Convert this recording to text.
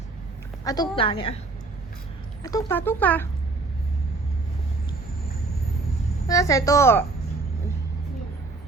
อะตุ๊กตาเนี่ย อะตุ๊กตา ตุ๊กตา มาใส่โต๊ะ